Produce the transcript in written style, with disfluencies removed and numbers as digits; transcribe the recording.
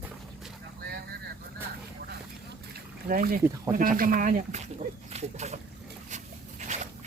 แรงดิมันกำลังจะมาเนี่ย